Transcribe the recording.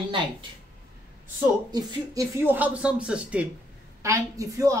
Finite. So if you have some system and if you